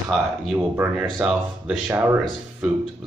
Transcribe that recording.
Hot. You will burn yourself. The shower is fooped.